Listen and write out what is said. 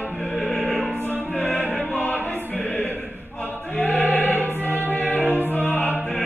Adeus, até mais ver. Adeus, adeus, até.